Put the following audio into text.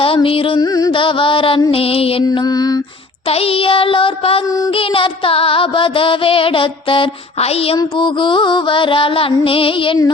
மிருந்தவர் அன்னே என்னும் தையலோர் பங்கினர் தாபத வேடத்தர் ஐயம் புகுவரால் அன்னே என்னும்.